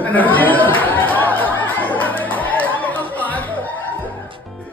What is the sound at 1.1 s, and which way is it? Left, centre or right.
Chatter, left.